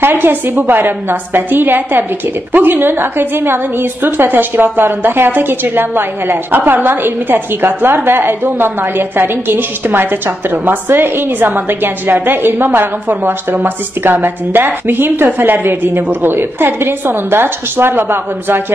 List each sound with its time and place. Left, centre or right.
0.0 s a woman's voice: right